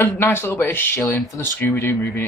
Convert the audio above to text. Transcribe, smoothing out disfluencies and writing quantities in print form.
A nice little bit of shilling for the Scooby-Doo movie.